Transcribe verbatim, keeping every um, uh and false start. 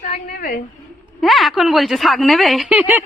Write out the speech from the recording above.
শাক নেবে? হ্যাঁ, এখন বলছে শাক নেবে।